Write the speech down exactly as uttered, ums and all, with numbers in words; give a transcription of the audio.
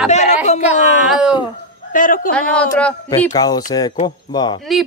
Pero como... Pero como... A nosotros pescado seco, va. Ni.